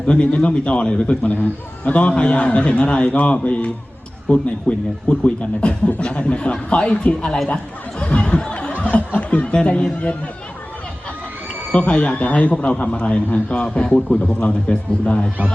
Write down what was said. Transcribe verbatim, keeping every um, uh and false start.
ไม่มีไม่ต้องมีจออะไรไปฝึกมาเลยฮะ แล้วก็ใครอยากจะเห็นอะไรก็ไปพูดในคุยกันพูดคุยกันใน Facebook ได้นะครับ ขออีกทีอะไรนะ ตื่นเต้น ใจเย็น ก็ใครอยากจะให้พวกเราทำอะไรนะฮะ ก็ไปพูดคุยกับพวกเราใน Facebook ได้ครับ